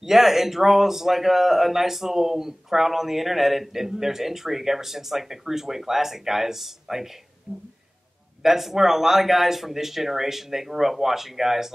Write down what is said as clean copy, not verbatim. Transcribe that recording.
Yeah, it draws like a nice little crowd on the internet. There's intrigue ever since like the Cruiserweight Classic guys. Like, that's where a lot of guys from this generation, they grew up watching guys.